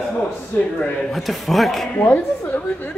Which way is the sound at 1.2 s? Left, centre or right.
Centre.